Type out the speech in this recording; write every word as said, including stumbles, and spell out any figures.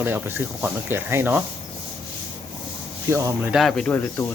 เลยเอาไปซื้อของขวัญวันเกิดให้เนาะ พี่ออมเลยได้ไปด้วยเลยตัว